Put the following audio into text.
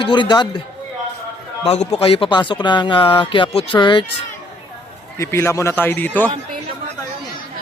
Seguridad. Bago po kayo papasok ng Quiapo Church, pipila muna tayo dito.